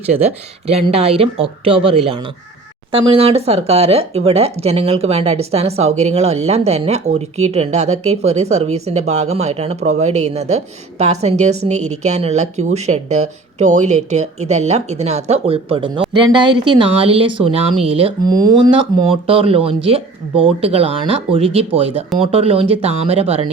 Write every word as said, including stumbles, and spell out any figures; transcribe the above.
രണ്ടായിരം ഒക്ടോബറിലാണ്. തമിഴ്നാട് സർക്കാർ ഇവിടെ ജനങ്ങൾക്ക് വേണ്ട അടിസ്ഥാന സൗകര്യങ്ങളെല്ലാം തന്നെ ഒരുക്കിയിട്ടുണ്ട്. അതൊക്കെ ഈ ഫെറി സർവീസിന്റെ ഭാഗമായിട്ടാണ് പ്രൊവൈഡ് ചെയ്യുന്നത്. പാസഞ്ചേഴ്സിന് ഇരിക്കാനുള്ള Q shed, toilet ഇതെല്ലാം ഇതിനകത്ത് ഉൾപ്പെടുന്നു. രണ്ടായിരത്തി നാലിലെ സുനാമിയിൽ മൂന്ന് മോട്ടോർ ലോഞ്ച് ബോട്ടുകളാണ് ഒഴുകിപ്പോയത്. Motor launch താമരഭരണി.